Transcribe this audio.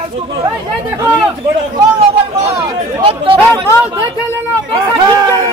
ये देखो, माल देख लेना, पैसा।